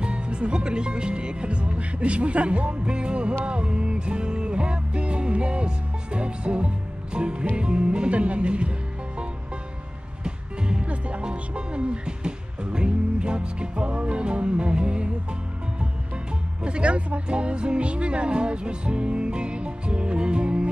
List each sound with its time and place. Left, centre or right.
0.0 s speech: right
3.4 s music: right
6.1 s speech: right
10.2 s speech: right
16.6 s speech: right